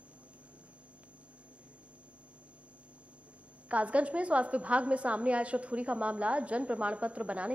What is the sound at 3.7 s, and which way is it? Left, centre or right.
A woman's voice, right.